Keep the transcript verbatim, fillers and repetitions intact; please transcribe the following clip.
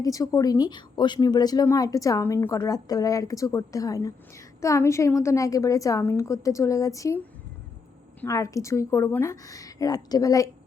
কিছু করিনি। অশ্মি বলেছিল, মা একটু চাউমিন করো, রাত্রেবেলায় আর কিছু করতে হয় না। তো আমি সেই মতন একেবারে চাউমিন করতে চলে গেছি, আর কিছুই করব না রাত্রেবেলায়।